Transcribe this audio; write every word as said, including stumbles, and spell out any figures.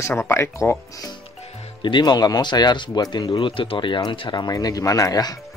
Sama Pak Eko. Jadi mau nggak mau saya harus buatin dulu tutorial cara mainnya gimana ya.